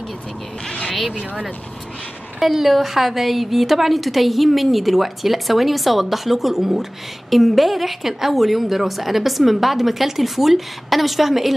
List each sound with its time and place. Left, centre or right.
1.1 s speech: centre
2.4 s a woman's voice: centre